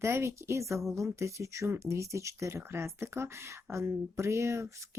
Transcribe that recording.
9 і загалом 1204 хрестика при